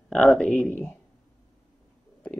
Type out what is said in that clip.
Out of 80.